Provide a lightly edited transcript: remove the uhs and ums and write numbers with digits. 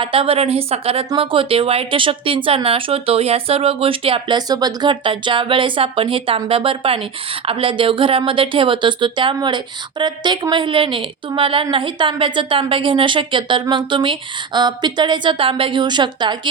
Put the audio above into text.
वातावरण हे सकारात्मक होते, वाईट शक्तींचा नाश होतो. ह्या सर्व गोष्टी आपल्यासोबत घडतात ज्या वेळेस आपण हे तांब्याभर पाणी आपल्या देवघरामध्ये ठेवत असतो. त्यामुळे प्रत्येक महिलेने, तुम्हाला नाही तांब्याचा तांब्या घेणं शक्य तर मग तुम्ही पितळेचा तांब्या घेऊ शकता. की.